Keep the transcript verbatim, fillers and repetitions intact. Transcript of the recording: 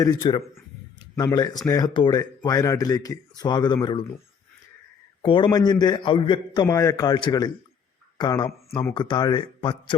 ചുരം നമ്മളെ സ്നേഹത്തോടെ വയനാട്ടിലേക്ക് സ്വാഗതമരുളുന്നു. കോടമഞ്ഞിന്റെ അവ്യക്തമായ കാഴ്ചകളിൽ കാണാം നമുക്ക് താഴെ പച്ച.